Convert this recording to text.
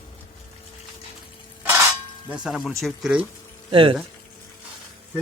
Ben sana bunu çevirttireyim. Evet. Böyle.